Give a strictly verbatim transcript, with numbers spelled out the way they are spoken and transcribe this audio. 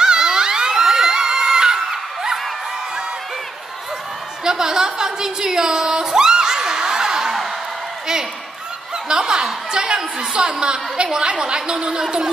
哎呀，要把它放进去哦。哎呀，哎，老板这样子算吗？哎，我来，我来，no no no，don't。